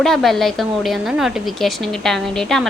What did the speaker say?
ആ ബെല്ലൈക്കൺ കൂടി ഒന്ന് നോട്ടിഫിക്കേഷനും കിട്ടാൻ വേണ്ടിയിട്ട്.